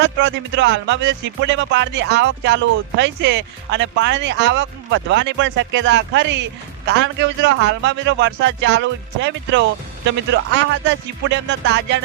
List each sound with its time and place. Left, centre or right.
0.0 s speech: right